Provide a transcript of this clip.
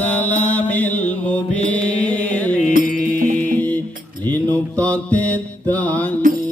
Salamil mubini linuqtatit.